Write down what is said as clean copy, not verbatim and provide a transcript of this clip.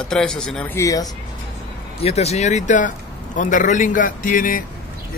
Atrae esas energías. Y esta señorita, Onda Rolinga, tiene.